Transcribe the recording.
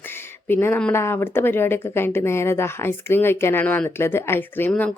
പിന്നെ നമ്മുടെ അവിടുത്തെ പരിപാടിയൊക്കെ കഴിഞ്ഞിട്ട് നേരെ ദാ ഐസ്ക്രീം കഴിക്കാനാണ് വന്നിട്ടുള്ളത്. ഐസ്ക്രീം നമുക്ക്.